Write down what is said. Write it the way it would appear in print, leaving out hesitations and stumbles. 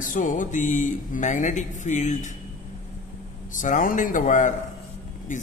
So the magnetic field surrounding the wire is